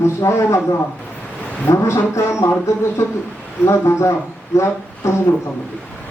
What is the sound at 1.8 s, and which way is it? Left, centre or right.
Music, left.